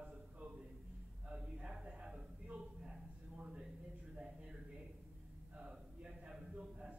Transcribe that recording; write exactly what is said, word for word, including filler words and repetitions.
Of COVID. Uh, you have to have a field pass in order to enter that inner gate. Uh, you have to have a field pass.